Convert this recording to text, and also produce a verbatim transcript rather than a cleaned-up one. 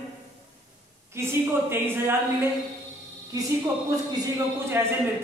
किसी को तेईस हजार मिले, किसी को कुछ, किसी को कुछ, ऐसे मिलते।